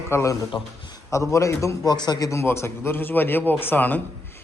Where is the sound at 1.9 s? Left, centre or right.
Left.